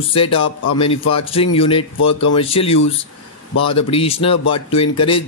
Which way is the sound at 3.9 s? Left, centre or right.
Centre.